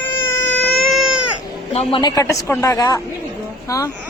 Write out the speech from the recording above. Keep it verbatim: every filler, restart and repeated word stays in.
ನಾವು ಮನೆ ಕಟ್ಟಿಸ್ಕೊಂಡಾಗ. ಹಾ.